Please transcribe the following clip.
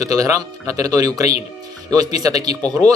Telegram на території України. І ось після таких погроз.